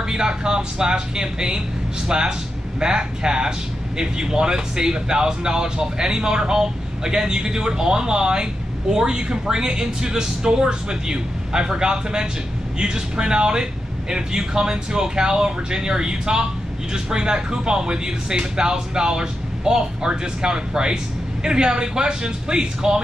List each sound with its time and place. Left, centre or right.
0.1 s speech: centre